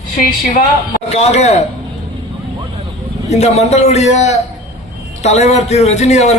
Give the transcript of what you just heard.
Sri Siva. இந்த மண்டலுடைய தலைவர் திரு ரஜினி அவர்கள்.